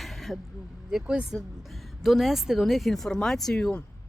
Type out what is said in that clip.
Якось донести до них інформацію.